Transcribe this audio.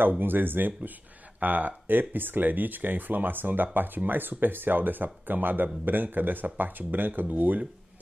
Alguns exemplos: a episclerite, que é a inflamação da parte mais superficial dessa camada branca, dessa parte branca do olho.